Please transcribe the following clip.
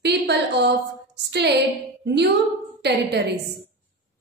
People of settled new territories.